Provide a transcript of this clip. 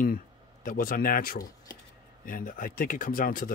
That was unnatural. And I think it comes down to the